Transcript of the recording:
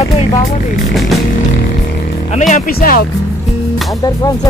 Ito eh, bawal eh. Ano yan? Peace out. Underground.